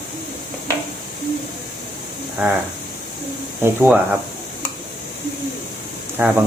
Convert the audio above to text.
ทา ให้ทั่วครับ ทาบ